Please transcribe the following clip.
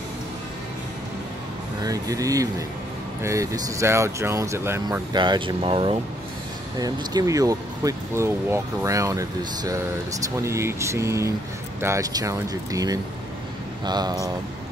All right, good evening. Hey, this is Al Jones at Landmark Dodge in Morrow. Hey, I'm just giving you a quick little walk around of this 2018 Dodge Challenger Demon.